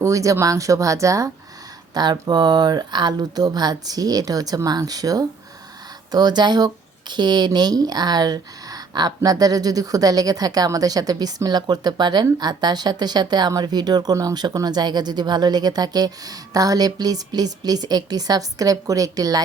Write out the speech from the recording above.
ওই যে মাংস ভাজা, তারপর আলু তো ভাজছি, এটা হচ্ছে মাংস। তো যাই হোক, খেয়ে নেই। আর আপনাদের যদি ক্ষুধা লেগে থাকে আমাদের সাথে বিসমিল্লাহ করতে পারেন। আর তার সাথে সাথে আমার ভিডিওর কোনো অংশ কোনো জায়গা যদি ভালো লেগে থাকে তাহলে please please please একটি সাবস্ক্রাইব করে একটি লাইক।